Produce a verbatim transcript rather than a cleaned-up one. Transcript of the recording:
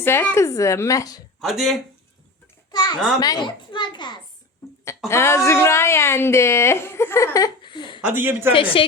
Güzel kızım ver. Hadi. Taş, Ne yapıyorsun? Ben- makas. Aa, Zümra yendi. Hadi ye bir tane. Teşekkür.